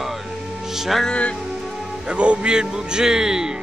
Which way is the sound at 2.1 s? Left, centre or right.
Right.